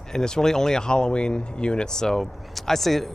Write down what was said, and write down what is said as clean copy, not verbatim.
And it's really only a Halloween unit, so I say